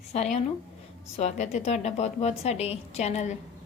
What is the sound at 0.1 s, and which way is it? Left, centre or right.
A woman's voice, left.